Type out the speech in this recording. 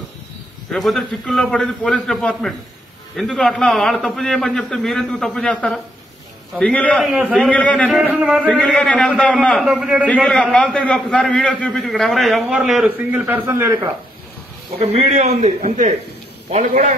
రేపొద్దున చిక్కుల్లో పడేది పోలీస్ డిపార్ట్మెంట్. ఎందుకు అట్లా వాళ్ళు తప్పు చేయమని చెప్తే మీరెందుకు తప్పు చేస్తారు? సింగిల్ గా నేను వెళ్తా ఉన్నా. సింగిల్ గా కాల్తే ఒకసారి వీడియో చూపించు. ఇక్కడ ఎవరు లేరు, సింగిల్ పర్సన్ లేరు. ఇక్కడ ఒక మీడియా ఉంది అంతే. వాళ్ళు కూడా.